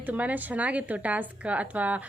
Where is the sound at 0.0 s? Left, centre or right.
Right.